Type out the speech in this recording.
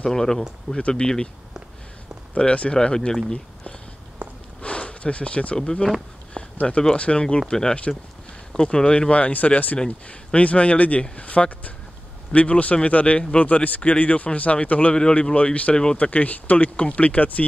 V tomhle rohu, už je to bílý. Tady asi hraje hodně lidí. Tady se ještě něco objevilo? Ne, to byl asi jenom gulpin, já ještě kouknu do Inba, ani tady asi není. No nicméně lidi, fakt, líbilo se mi tady, bylo tady skvělý, doufám, že se vám i tohle video líbilo, i když tady bylo takových tolik komplikací.